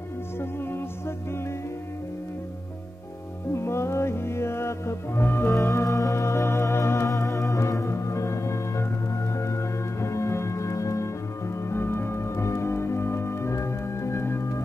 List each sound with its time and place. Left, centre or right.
0.4 s music: left
3.5 s music: left
5.5 s music: left
7.1 s music: left